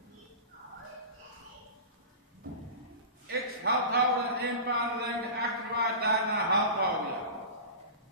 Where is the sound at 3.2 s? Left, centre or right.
Right.